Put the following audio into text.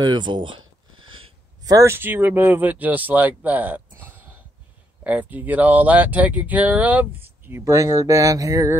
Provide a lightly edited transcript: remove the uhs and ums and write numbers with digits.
Removal. First, you remove it just like that. After you get all that taken care of, you bring her down here.